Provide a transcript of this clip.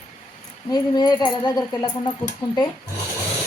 మీది మీరే టైలర్ దగ్గరికి వెళ్ళకుండా కుట్టుకుంటే.